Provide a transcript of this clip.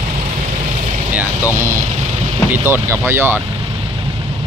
เนี่ยตรง พี่ต้นกับพ่อยอด